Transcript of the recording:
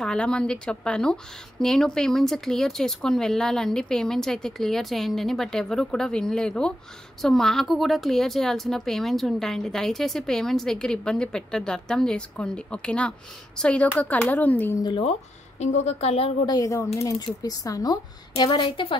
చాలామందికి చెప్పాను నేను, పేమెంట్స్ క్లియర్ చేసుకొని వెళ్ళాలండి, పేమెంట్స్ అయితే క్లియర్ చేయండి అని. బట్ ఎవరు కూడా వినలేదు. సో మాకు కూడా క్లియర్ చేయాల్సిన పేమెంట్స్ ఉంటాయండి. దయచేసి పేమెంట్స్ దగ్గర ఇబ్బంది పెట్టద్దు, అర్థం చేసుకోండి, ఓకేనా? సో ఇదొక కలర్ ఉంది ఇందులో, ఇంకొక కలర్ కూడా ఏదో ఉంది, నేను చూపిస్తాను. ఎవరైతే